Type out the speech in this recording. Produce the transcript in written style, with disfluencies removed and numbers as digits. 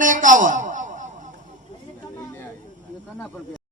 51.